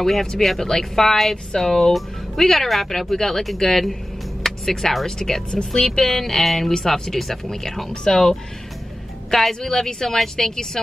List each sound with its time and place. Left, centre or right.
0.0 s speech: centre